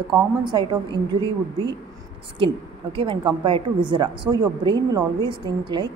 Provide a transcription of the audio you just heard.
The common site of injury would be skin, okay, when compared to viscera. So your brain will always think like